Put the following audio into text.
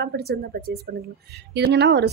பிடிச்சிருந்தா பர்ச்சேஸ் பண்ணிக்கலாம். இதுங்கன்னா ஒரு.